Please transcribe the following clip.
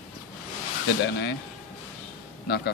Did ene. Naka.